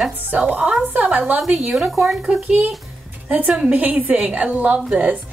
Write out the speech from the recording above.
That's so awesome. I love the unicorn cookie. That's amazing. I love this.